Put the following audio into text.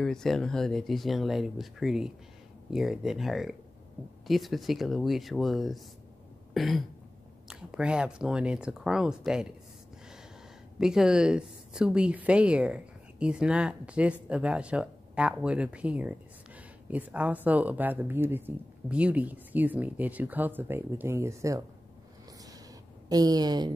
Telling her that this young lady was prettier than her. This particular witch was perhaps going into crone status. Because to be fair, it's not just about your outward appearance. It's also about the beauty, that you cultivate within yourself. And